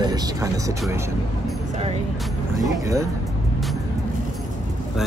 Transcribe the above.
Kind of situation. Sorry. Are you good?